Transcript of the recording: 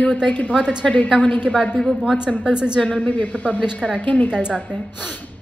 होता है कि बहुत अच्छा डेटा होने के बाद भी वो बहुत सिंपल से जर्नल में पेपर पब्लिश करा के निकल जाते हैं।